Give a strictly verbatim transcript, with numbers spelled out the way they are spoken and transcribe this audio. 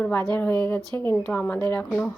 বাজার হয়ে গেছে, কিন্তু আমাদের এখনও।